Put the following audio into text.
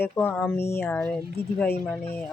দেখো আমি আর দিদিভাই মানে।